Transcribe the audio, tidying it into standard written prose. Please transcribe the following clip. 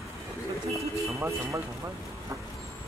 संभाल संभाल संभाल.